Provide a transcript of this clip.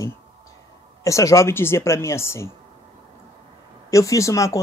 Essa jovem dizia para mim assim: eu fiz uma